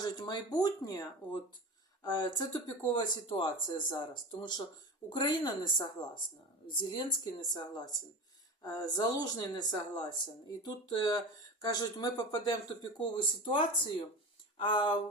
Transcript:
Майбутнє, от, це тупікова ситуація зараз, тому що Україна не согласна, Зеленський не согласен, Залужний не согласен. І тут кажуть, ми попадемо в тупікову ситуацію, а.